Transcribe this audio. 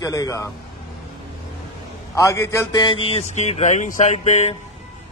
चलेगा। आगे चलते हैं जी इसकी ड्राइविंग साइड पे।